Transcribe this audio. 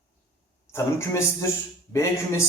tanım kümesidir. B kümesi.